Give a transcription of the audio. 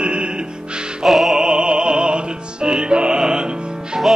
Շատ ցիկան։